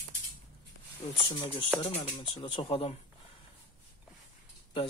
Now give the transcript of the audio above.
Ölçüsünü də göstərim əlimin içində. Çox adam bəzi